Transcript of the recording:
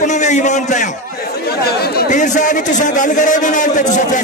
اپنا وی ایمان تے آں۔ پیر صاحب، تساں گل کرو انہاں نال تے تساں۔